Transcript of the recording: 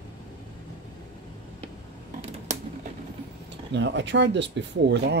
Now, I tried this before with